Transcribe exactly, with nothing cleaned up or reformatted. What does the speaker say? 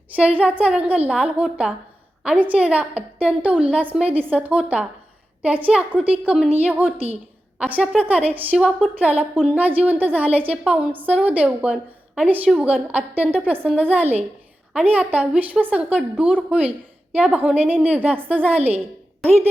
शरीराचा रंग लाल होता आणि चेहरा अत्यंत उल्हासमय दिसत होता. त्याची आकृती कमनीय होती. अशा प्रकारे शिवापुत्राला पुन्हा जिवंत झाल्याचे पाहून सर्व देवगण आणि शिवगण अत्यंत प्रसन्न झाले आणि आता विश्वसंकट दूर होईल या भावनेने निर्धास्त झाले. काही.